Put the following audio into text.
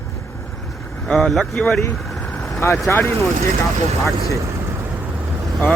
લખીવડી આ ચાળીનો એક આખો ભાગ છે.